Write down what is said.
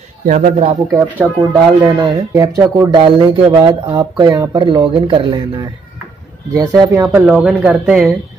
यहाँ पर फिर आपको कैप्चा कोड डाल देना है। कैप्चा कोड डालने के बाद आपका यहाँ पर लॉगिन कर लेना है। जैसे आप यहाँ पर लॉगिन करते हैं।